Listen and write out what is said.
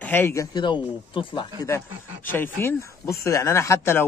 هايجه كده وبتطلع كده، شايفين؟ بصوا يعني أنا حتى لو.